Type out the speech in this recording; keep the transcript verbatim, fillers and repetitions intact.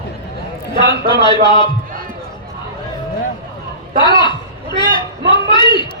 शांत मायबाप, चला. कुठे? मुंबई.